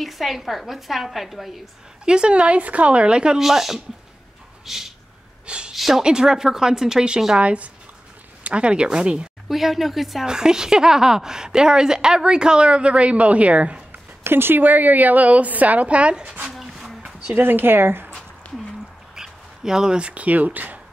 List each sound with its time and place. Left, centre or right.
0.0 s a woman's voice: centre
2.0 s a woman's voice: centre
3.3 s a woman's voice: centre
4.6 s a sound: centre
6.0 s a woman's voice: centre
7.4 s a woman's voice: right
9.5 s a woman's voice: centre
10.2 s a woman's voice: centre
14.2 s a woman's voice: right
16.5 s a sound: centre
17.3 s speech: right
18.4 s a sound: left
19.1 s speech: centre; by 20.8 s right